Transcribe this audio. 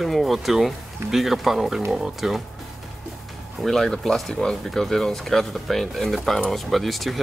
Removal tool, bigger panel removal tool. We like the plastic ones because they don't scratch the paint and the panels, but you still